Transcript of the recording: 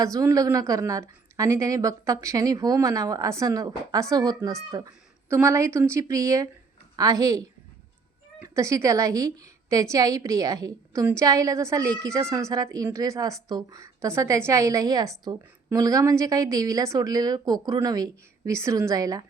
वाजवून लग्न करणार आणि त्याने बघता क्षणी हो म्हणावं असं होत नसतं. तुम्हालाही तुमची प्रिय आहे तशी त्यालाही त्याची आई प्रिय आहे. तुमच्या आईला जसा लेकीचा संसारात इंटरेस्ट असतो तसा त्याच्या आईलाही असतो. मुलगा म्हणजे काही देवीला सोडलेलं कोकरू नव्हे विसरून जायला.